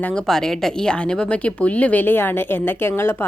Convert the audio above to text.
അങ്ങ് പറയട്ടെ, ഈ അനുപമയ്ക്ക് പുല്ല് വിലയാണ് എന്നൊക്കെ ഞങ്ങൾ.